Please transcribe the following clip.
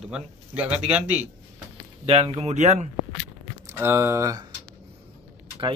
Teman, nggak ganti-ganti. Dan kemudian kayak